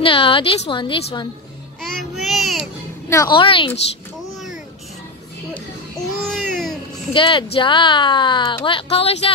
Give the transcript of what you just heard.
No, this one, this one. Red. No, orange. Orange. Orange. Good job. What color is that?